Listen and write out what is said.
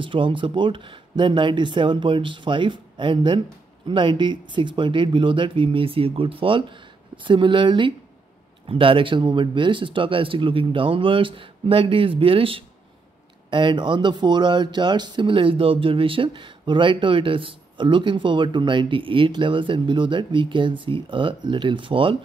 Strong support, then 97.5 and then 96.8. Below that we may see a good fall. Similarly, directional movement bearish, stochastic looking downwards, MACD is bearish, and on the 4-hour chart, similar is the observation. Right now it is looking forward to 98 levels, and below that we can see a little fall.